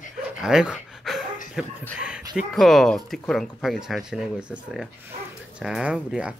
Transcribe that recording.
아이고, 티코랑 쿠팡이 잘 지내고 있었어요. 자, 우리.